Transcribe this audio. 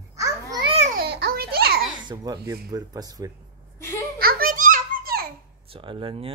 Apa? Apa dia? Sebab dia berpassword. Apa dia? Apa dia? Soalannya.